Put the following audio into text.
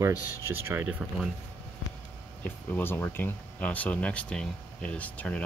Just try a different one if it wasn't working. So next thing is turn it